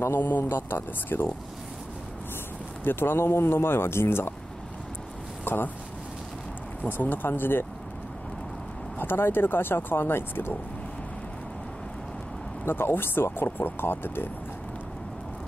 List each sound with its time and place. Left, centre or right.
0.0 s speech: left
2.8 s speech: left
5.4 s a sound: left
6.9 s speech: left
8.9 s speech: left
12.6 s speech: left